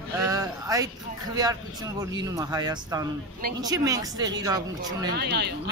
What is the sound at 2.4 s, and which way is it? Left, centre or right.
A woman's voice, centre.